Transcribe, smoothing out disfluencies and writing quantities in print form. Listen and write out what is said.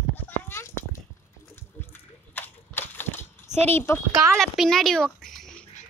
சரி, இப்போ காலை பின்னாடி.